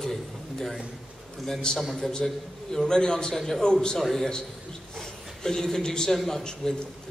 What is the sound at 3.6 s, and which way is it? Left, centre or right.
Speech, left.